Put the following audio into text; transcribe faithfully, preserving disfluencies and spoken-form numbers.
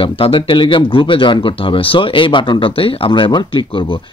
তাদের টেলিগ্রাম গ্রুপে জয়েন করতে হবে। সো এই বাটনটাতেই আমরা এবার ক্লিক করব।